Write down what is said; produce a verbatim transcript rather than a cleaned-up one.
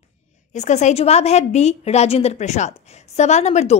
इसका सही जवाब है बी राजेंद्र प्रसाद। सवाल नंबर दो।